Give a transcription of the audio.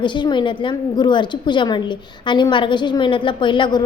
मार्गशीर्ष महिन्यातल्या गुरुवारची पूजा मांडली आणि मार्गशीर्ष महिन्यातला पहिला गुरुवार.